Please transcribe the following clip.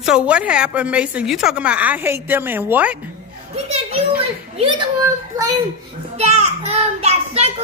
So what happened, Mason? You talking about I hate them and what? Because you the one playing that circle.